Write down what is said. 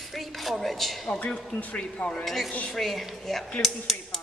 Free porridge. Or gluten-free porridge. Gluten-free, yeah. Gluten-free porridge.